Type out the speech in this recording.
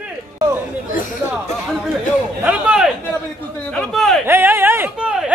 40, 40.